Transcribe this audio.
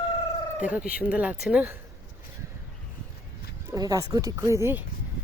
দেখো কি সুন্দর লাগছে না? গাছগুলো ঠিক করে দিই।